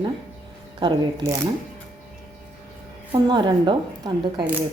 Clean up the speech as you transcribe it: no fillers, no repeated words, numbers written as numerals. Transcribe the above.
പിന്നെ കറിവേപ്പിലയാണ്. ഒന്നോ രണ്ടോ തണ്ട് കറിവേപ്പില.